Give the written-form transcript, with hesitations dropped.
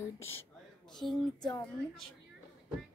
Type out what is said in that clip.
Kingdom.